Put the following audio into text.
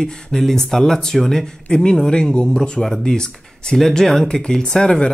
nell'installazione e minore ingombro su hard disk. Si legge anche che il server